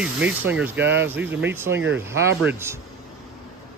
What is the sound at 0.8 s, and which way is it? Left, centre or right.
Speech, right.